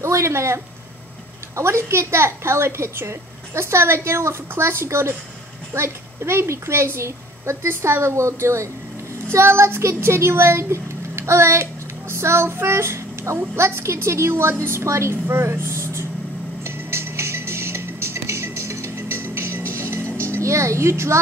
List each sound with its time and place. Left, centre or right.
0.0 s speech: right
1.6 s a woman's voice: right
9.3 s a woman's voice: right
16.6 s music: right